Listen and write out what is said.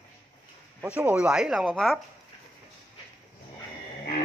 Con số 17 là bò Pháp.